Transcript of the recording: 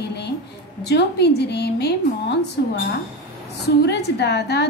जो पिंजरे में मौन सुआ, सूरज दादा।